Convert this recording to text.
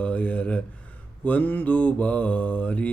ಒಂದು ಬಾರಿ.